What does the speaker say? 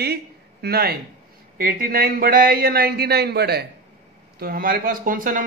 89। 89 बड़ा है या 99 बड़ा है? तो हमारे पास कौन सा नंबर?